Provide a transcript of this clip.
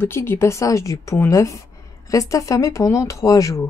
Boutique du passage du Pont-Neuf resta fermée pendant 3 jours.